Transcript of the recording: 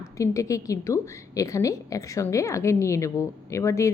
তিনটেকেই কিন্তু এখানে একসঙ্গে আগে নিয়ে নেব। এবার দিয়ে